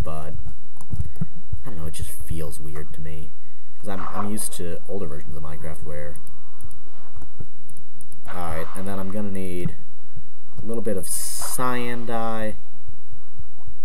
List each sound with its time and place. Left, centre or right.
0.0 s speech: centre
0.8 s computer keyboard: right
1.1 s a sound: centre
3.8 s speech: centre
8.2 s speech: centre